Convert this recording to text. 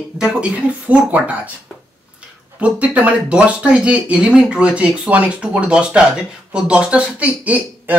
দেখো, এখানে ফোর কটা আছে? প্রত্যেকটা মানে 10টায় যে এলিমেন্ট রয়েছে, x one x two করে 10টা আছে, তো 10টার সাথেই এ।